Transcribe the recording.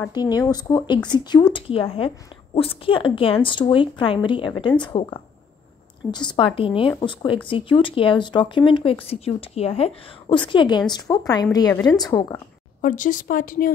Party ने उसको execute किया है उसके अगेंस्ट वो एक प्राइमरी एविडेंस होगा। जिस पार्टी ने उसको एग्जीक्यूट किया है, उस डॉक्यूमेंट को एग्जीक्यूट किया है, उसके अगेंस्ट वो प्राइमरी एविडेंस होगा। और जिस पार्टी ने